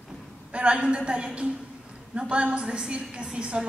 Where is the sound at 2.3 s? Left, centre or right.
Right.